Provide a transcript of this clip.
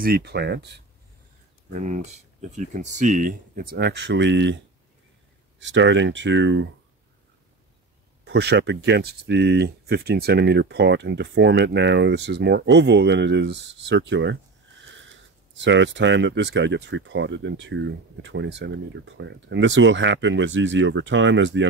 ZZ plant, and if you can see, it's actually starting to push up against the 15 centimeter pot and deform it now. This is more oval than it is circular. So it's time that this guy gets repotted into a 20 centimeter plant. And this will happen with ZZ over time as the